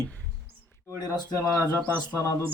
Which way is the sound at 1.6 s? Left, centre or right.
Left.